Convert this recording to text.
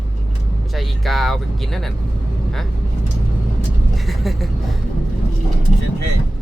ไม่ใช่อีกาเอาไปกินนั่นน่ะ ฮะ เท่.